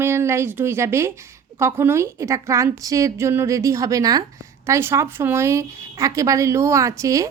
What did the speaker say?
Caramelised হয়ে যাবে, কখনোই এটা ক্রাঞ্চের জন্য রেডি হবে না। তাই সব সময় একেবারে লো আঁচে।